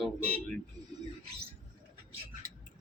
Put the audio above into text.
2008.